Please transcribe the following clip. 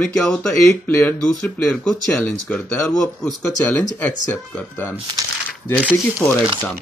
क्या होता है, एक प्लेयर दूसरे प्लेयर को चैलेंज करता है और वो उसका चैलेंज एक्सेप्ट करता है। जैसे कि फॉर एग्जाम्पल।